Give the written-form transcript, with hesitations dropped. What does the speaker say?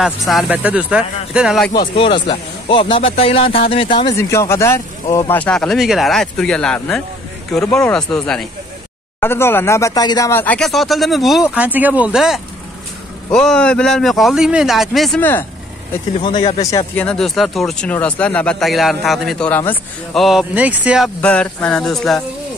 Nasib qilsin albatta do'stlar. Bitta like bosib qo'yaverasizlar. Xo'p, navbatdagilarni taqdim etamiz imkon qadar. Xo'p, mana shunaqa qilib egalari aytib turganlarini ko'rib boraverasizlar o'zlaring. Qadrdonlar, navbatdagi Damas aka sotildimi bu? Qanchaga bo'ldi? Oy, bilolmay qoldikmi endi, aytmaysizmi? Telefonda gaplashyapti ekan do'stlar, to'g'ri tushunaverasizlar. Navbatdagilarni taqdim etaveramiz. Xo'p, Nexia 1 mana do'stlar.